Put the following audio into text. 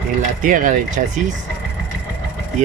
En la tierra del chasis. Y